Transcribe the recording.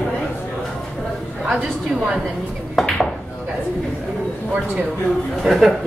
I'll just do one, then you can do, you guys can do it. Or two.